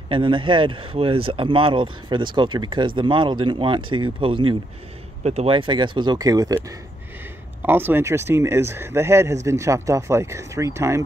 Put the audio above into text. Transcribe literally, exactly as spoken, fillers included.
And then the head was a model for the sculpture because the model didn't want to pose nude, but the wife, I guess, was okay with it. Also interesting is the head has been chopped off like three times.